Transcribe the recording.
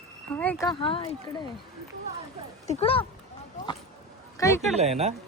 हाय का? हा इकडे, तिकडं का इकडे? किल्ला आहे ना.